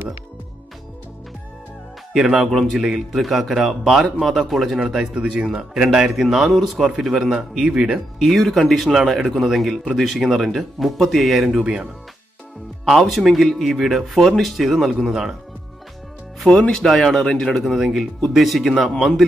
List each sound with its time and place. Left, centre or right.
2.1 s a man's voice: centre
5.1 s a man's voice: right
8.2 s speech: centre
11.6 s a man's voice: centre
13.0 s speech: centre
16.7 s speech: centre